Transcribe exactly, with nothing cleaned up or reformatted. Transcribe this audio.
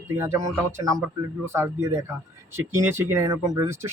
কিনা, যেমনটা হচ্ছে নাম্বার প্লেটগুলো সার্চ দিয়ে দেখা, সে কিনেছে কিনা, এরকম রেজিস্ট্রেশন।